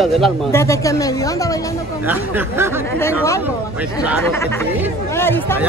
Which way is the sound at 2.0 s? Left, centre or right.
Centre.